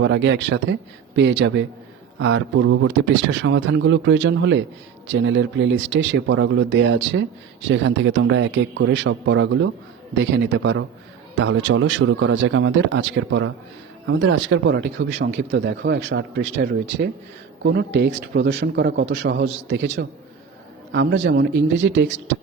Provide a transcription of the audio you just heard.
আগে একসাথে পেয়ে যাবে। আর পূর্ববর্তী পৃষ্ঠার সমাধানগুলো প্রয়োজন হলে চ্যানেলের প্লেলিস্টে সে পড়াগুলো দেয়া আছে, সেখান থেকে তোমরা এক এক করে সব পড়াগুলো দেখে নিতে পারো। তাহলে চলো শুরু করা যাক আমাদের আজকের পড়া। আমাদের আজকের পড়াটি খুবই সংক্ষিপ্ত। দেখো, 108 পৃষ্ঠায় রয়েছে। কোনো টেক্সট প্রদর্শন করা কত সহজ দেখেছো? আমরা যেমন ইংরেজি টেক্সট।